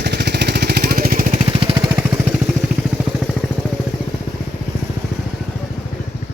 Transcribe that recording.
(no speech)